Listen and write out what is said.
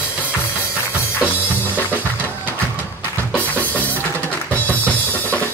(no speech)